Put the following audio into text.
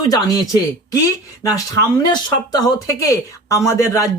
জানিয়েছে কি না সামনের সপ্তাহ থেকে আমাদের রাজ্য।